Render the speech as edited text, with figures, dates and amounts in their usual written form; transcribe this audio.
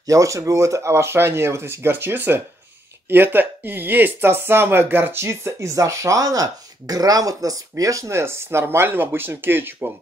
Я очень люблю это в Ашане вот эти горчицы. И это и есть та самая горчица из Ашана, грамотно смешанная с нормальным обычным кетчупом.